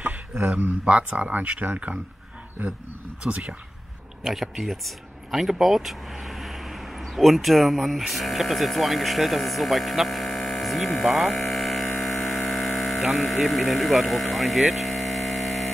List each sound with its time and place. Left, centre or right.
0.4 s speech: right
3.3 s speech: right
4.2 s speech: centre
11.0 s mains hum: centre
12.0 s hum: centre